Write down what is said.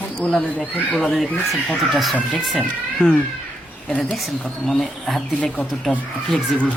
ওলানে দেখেন, ওলানে দেখছেন কতটা সফট, দেখছেন? এটা দেখছেন কত, মানে হাত দিলে কতটা ফ্লেক্সিবল।